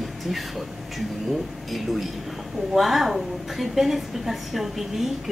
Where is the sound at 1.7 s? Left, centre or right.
Centre.